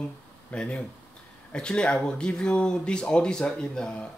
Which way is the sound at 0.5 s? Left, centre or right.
Centre.